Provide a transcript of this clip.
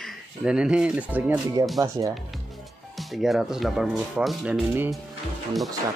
Dan ini listriknya 3 bas ya, 380 volt. Dan ini untuk.